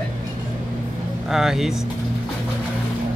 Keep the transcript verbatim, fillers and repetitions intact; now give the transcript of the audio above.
Uh, he's.